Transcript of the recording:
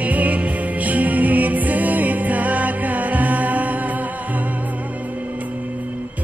気づいたから。